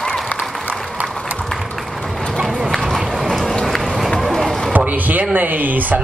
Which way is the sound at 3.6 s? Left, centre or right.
Centre.